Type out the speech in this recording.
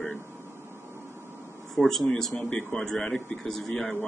Fortunately, this won't be a quadratic because VIY